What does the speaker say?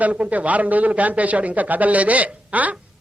అనుకుంటే వారం రోజులు క్యాంప్ వేశాడు, ఇంకా కదలలేదే.